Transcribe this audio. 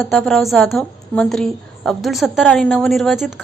प्रतापराव जाधव, मंत्री अब्दुल सत्तार आणि नवनिर्वाचित.